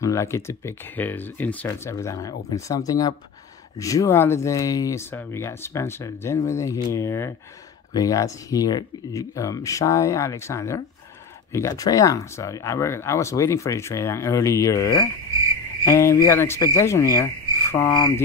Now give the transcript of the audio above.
I'm lucky to pick his inserts every time I open something up. Jrue Holiday. So we got Spencer Dinwiddie here. We got here Shai Alexander. We got Trae Young. So I was waiting for you, Trae Young, earlier. And we got an expectation here from